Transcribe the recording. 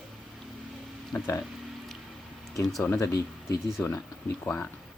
น่าจะ กินสดน่าจะดีที่สุดนะ ดีกว่า